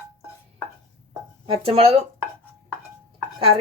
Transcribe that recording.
പച്ചമുളകും.